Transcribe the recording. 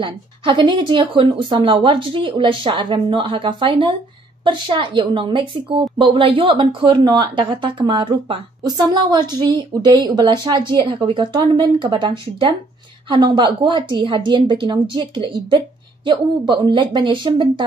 Hakani ke jingya khun usamla Warjri ula sha remno haka final persha ya unong Mexico ba ula yo ban khor no dagata kama rupa. Usamla Warjri udai ubala sha jet haka wika tournament ka badang shudam hanong ba Guwahati hadien bakinong jet kila ibet ya u ba unlej ban ya shembenta.